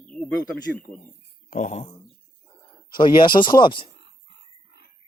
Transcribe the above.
Убив там жінку одну. Ого. Що, є щось, хлопці?